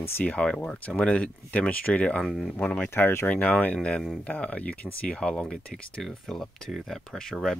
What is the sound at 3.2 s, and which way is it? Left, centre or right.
Speech, left.